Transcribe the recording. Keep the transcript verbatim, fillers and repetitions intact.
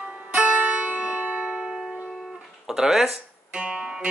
Otra vez.